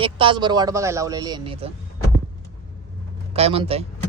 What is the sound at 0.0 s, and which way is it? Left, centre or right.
A man's voice, centre.